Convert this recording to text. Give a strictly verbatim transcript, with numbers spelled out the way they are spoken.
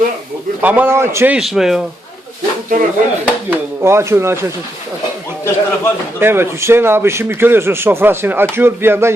Aman aman çay içme ya. Bu tarafa O aç onu, aç aç aç. Evet, Hüseyin abi şimdi görüyorsun sofrasını açıyor, bir yandan.